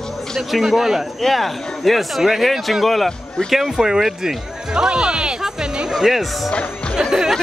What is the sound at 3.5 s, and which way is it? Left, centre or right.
Speech, centre.